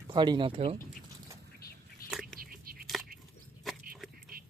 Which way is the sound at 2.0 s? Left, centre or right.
Centre.